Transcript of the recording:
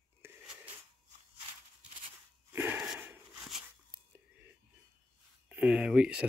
Oui, ça.